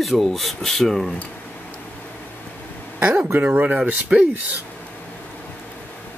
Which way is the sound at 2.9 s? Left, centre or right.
Right.